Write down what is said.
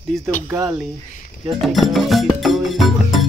This is the ugali. Just check how she's doing it.